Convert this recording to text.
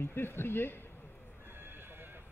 Destrier.